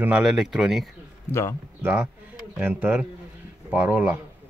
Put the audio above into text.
Jurnal electronic. Da. Da? Enter. Parola.